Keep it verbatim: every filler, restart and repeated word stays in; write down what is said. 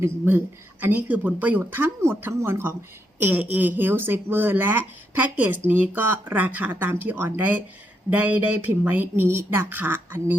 หมื่น อันนี้คือผลประโยชน์ทั้งหมดทั้งมวลของ A I A Health Saver และแพ็กเกจนี้ก็ราคาตามที่ออนได้ได้ได้พิมพ์ไว้นี้นะคะอันนี้